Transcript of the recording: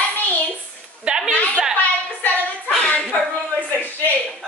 That means that 95% of the time her room looks like shit.